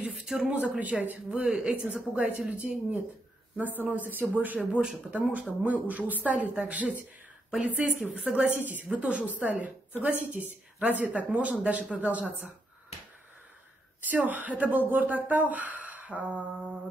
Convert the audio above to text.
В тюрьму заключать? Вы этим запугаете людей? Нет. Нас становится все больше и больше, потому что мы уже устали так жить. Полицейские, согласитесь, вы тоже устали. Согласитесь, разве так можно дальше продолжаться? Все, это был город Актау.